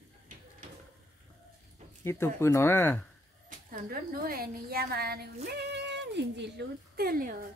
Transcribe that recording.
Ít tụ bự nó nè. Thằng rất nuôi này ra mà này nhé, gì gì lú tê liều.